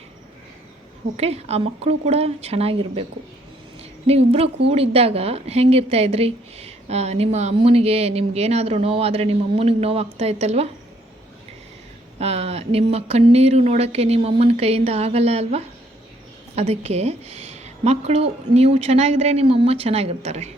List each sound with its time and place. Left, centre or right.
1.1 s a woman's voice: right
12.2 s a woman's voice: right